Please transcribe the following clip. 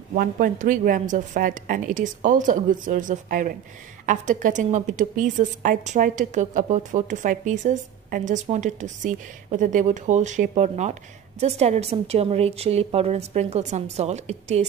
1.3 grams of fat, and it is also a good source of iron. After cutting them up into pieces, I tried to cook about 4 to 5 pieces and just wanted to see whether they would hold shape or not. Just added some turmeric, chili powder and sprinkled some salt. It tastes